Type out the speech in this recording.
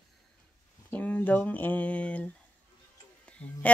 Kim Dong-il.